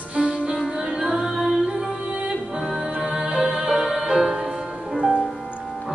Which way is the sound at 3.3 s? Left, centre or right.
Centre.